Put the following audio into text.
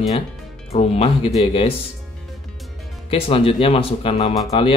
Rumah gitu ya guys. Oke, selanjutnya masukkan nama kalian.